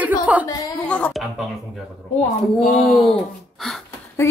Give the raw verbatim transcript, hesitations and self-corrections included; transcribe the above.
안방을 공개하도록 오, 안방. 오.